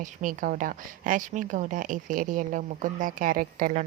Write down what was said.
యష్మి గౌడ. యష్మి గౌడ ఈ సీరియల్లో ముకుంద క్యారెక్టర్లో.